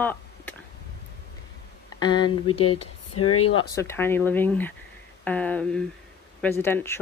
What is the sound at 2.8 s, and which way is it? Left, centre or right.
Speech, left.